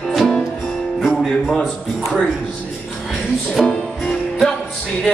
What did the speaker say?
No, they must be crazy. Crazy. Don't see that.